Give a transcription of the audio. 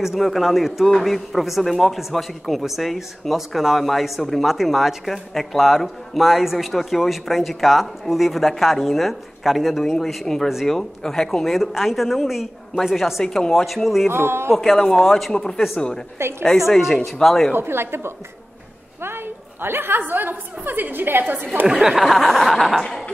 Do meu canal no YouTube, professor Demóclis Rocha aqui com vocês. Nosso canal é mais sobre matemática, é claro, mas eu estou aqui hoje para indicar o livro da Karina, Karina do English in Brazil. Eu recomendo, ainda não li, mas eu já sei que é um ótimo livro, porque ela é uma ótima professora. É isso aí, gente. Valeu. Hope you like the book. Bye. Olha, arrasou. Eu não consigo fazer direto assim tão bonito.